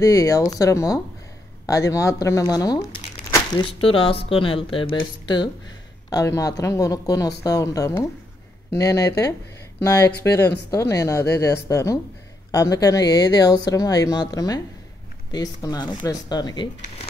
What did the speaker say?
అవసరమో అది మాత్రమే మనము లిస్టు రాసుకొని వెళ్తే బెస్ట్. అవి మాత్రం కొనుక్కొని వస్తూ ఉంటాము. నేనైతే నా ఎక్స్పీరియన్స్తో నేను అదే చేస్తాను. అందుకని ఏది అవసరమో అవి మాత్రమే తీసుకున్నాను ప్రస్తుతానికి.